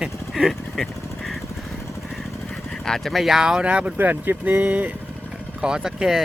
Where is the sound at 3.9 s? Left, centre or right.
Right.